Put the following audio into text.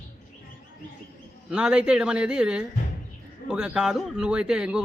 నాదైతే ఇడమనేది ఒక కాదు, నువ్వైతే ఇంకో.